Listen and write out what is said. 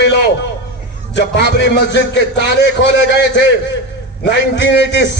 लो। जब बाबरी मस्जिद के ताले खोले गए थे 1986।